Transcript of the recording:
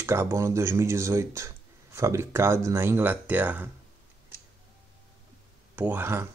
Carbono 2018, fabricado na Inglaterra. Porra.